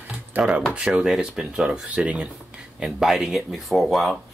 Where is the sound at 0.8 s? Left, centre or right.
Centre.